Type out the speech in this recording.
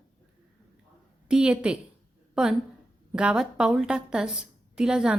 ती येते, पण गावात पाऊल टाकताच तिला.